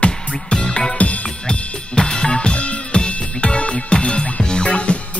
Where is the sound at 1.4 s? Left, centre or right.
Left.